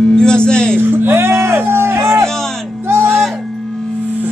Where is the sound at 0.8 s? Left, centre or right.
Right.